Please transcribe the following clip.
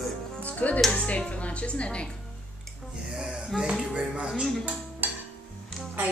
It's good that we stayed for lunch, isn't it, Nick? Yeah, thank you very much.